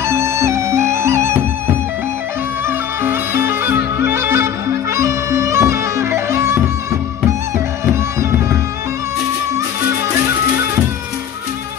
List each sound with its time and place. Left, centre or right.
0.0 s music: right
3.0 s music: right